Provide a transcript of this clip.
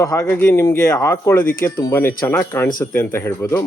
ಹಾಗಾಗಿ ನಿಮಗೆ ಹಾಕೊಳ್ಳೋದಕ್ಕೆ ತುಂಬಾನೇ ಚೆನ್ನಾಗಿ ಕಾಣಿಸುತ್ತೆ ಅಂತ ಹೇಳ್ಬೋದು.